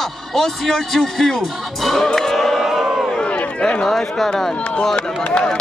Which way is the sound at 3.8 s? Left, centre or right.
Centre.